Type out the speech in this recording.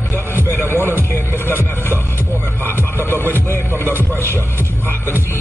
Better want him, kid, Mr. Messer. Foreman pop, about to blow his lid from the pressure. Too hot for